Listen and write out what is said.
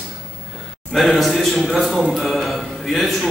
Naime, na sljedećem gradskom vijeću.